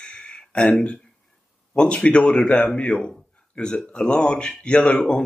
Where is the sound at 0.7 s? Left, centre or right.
Centre.